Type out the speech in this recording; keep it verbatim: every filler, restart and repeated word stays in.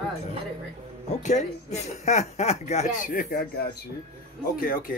Okay. Get it right. Okay. Get it, get it. I got Yes. you. I got you. Okay, okay.